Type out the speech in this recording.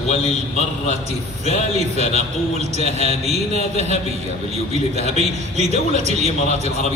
وللمرة الثالثة نقول تهانينا ذهبية باليوبيل الذهبي لدولة الإمارات العربية.